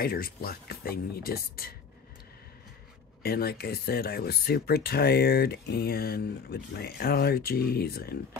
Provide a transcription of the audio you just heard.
Writer's block thing. You just, and like I said, I was super tired and with my allergies and